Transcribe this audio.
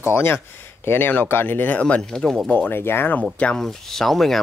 Có nha. Thì anh em nào cần thì liên hệ với mình. Nói chung một bộ này giá là 160.000.